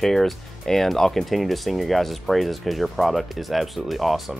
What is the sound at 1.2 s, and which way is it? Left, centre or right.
Speech, centre.